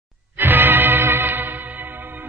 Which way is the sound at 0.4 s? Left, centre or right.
Right.